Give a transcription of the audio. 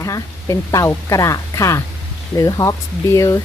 เป็นเต่ากระค่ะ หรือ Hawksbill.